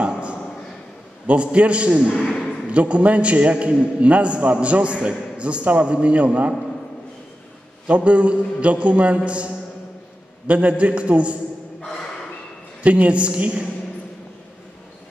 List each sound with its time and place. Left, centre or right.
0.0 s a sound: right
1.2 s a man's voice: right
7.8 s a man's voice: right
12.8 s a man's voice: right